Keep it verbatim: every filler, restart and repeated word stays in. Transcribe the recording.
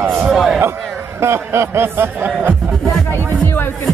Yeah, if I even knew I was gonna.